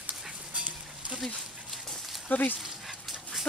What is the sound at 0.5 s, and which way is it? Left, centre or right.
Dog, right.